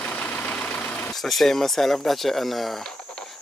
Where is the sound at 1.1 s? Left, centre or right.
Centre.